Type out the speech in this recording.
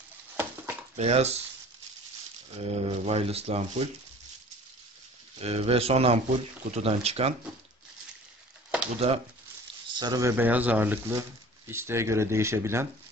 Beyaz wireless'lı ampul. Ve son ampul kutudan çıkan. Bu da sarı ve beyaz ağırlıklı, isteğe göre değişebilen.